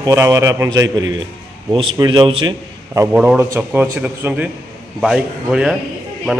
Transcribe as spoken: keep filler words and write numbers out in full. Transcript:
Per ଆୱାରରେ ଆପଣ ଯାଇପାରିବେ। ବହୁତ ସ୍ପିଡ଼ ଯାଉଛି ଆଉ ବଡ଼ ବଡ଼ ଚକ ଅଛି, ଦେଖୁଛନ୍ତି, ବାଇକ୍ ଭଳିଆ ମାନେ।